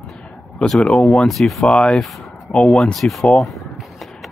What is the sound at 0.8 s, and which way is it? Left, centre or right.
Speech, centre.